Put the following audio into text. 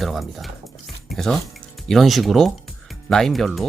들어갑니다. 그래서 이런 식으로 라인별로.